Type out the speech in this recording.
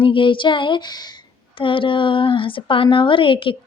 घ्यायचे आहे. तर असं पानावर एक एक.